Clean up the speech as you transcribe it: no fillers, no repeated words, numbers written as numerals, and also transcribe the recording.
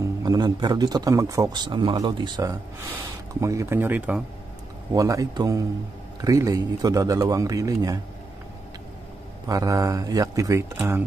ano nun. Pero dito tayo mag-focus ang mga lodi sa, kung makikita nyo rito, wala itong relay. Ito dadalawang relay niya para i-activate ang